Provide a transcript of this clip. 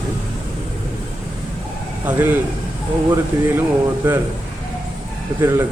அதில் ஒவ்வொரு திதியிலும் ஒவ்வொருத்தர் பித்திருக்களுக்கு.